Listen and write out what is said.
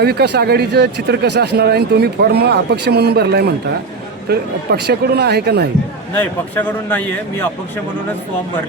विकास आघाडीचं चित्र कसं असणार आहे आणि तुम्ही फॉर्म अपक्ष म्हणून भरलाय म्हणता, तर पक्षाकडून आहे का नाही? नाही, पक्षाकडून नाही आहे. मी अपक्ष म्हणूनच फॉर्म भरले.